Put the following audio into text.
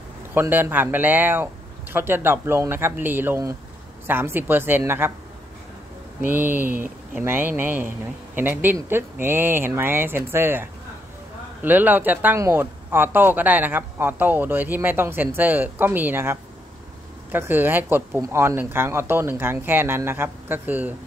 คนเดินผ่านไปแล้วเขาจะ drop ลงนะครับหรี่ลง 30%นะครับ นี่เห็นไหมนี่เห็นไหมเห็นไหมดิ้นตึ๊กนี่เห็นไหมเซ็นเซอร์ หรือเราจะตั้งโหมด auto ก็ได้นะครับ auto โดยที่ไม่ต้องเซ็นเซอร์ก็มีนะครับ ก็คือให้กดปุ่ม on หนึ่งครั้ง auto หนึ่งครั้งแค่นั้นนะครับ ก็คือ